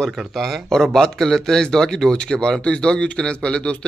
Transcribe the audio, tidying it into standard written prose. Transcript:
करता है। और अब बात कर लेते हैं इस दवा की डोज के बारे में। तो इस दवा यूज करने से पहले दोस्तों।